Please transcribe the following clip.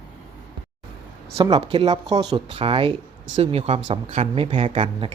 สำหรับเคล็ดลับข้อสุดท้ายซึ่งมีความสำคัญไม่แพ้กันนะ